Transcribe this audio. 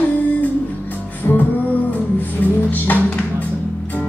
For fortune.